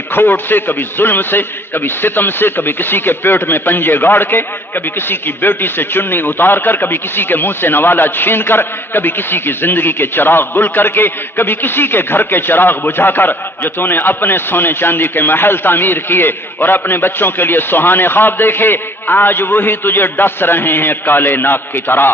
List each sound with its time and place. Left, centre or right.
0.1 s a man's voice: left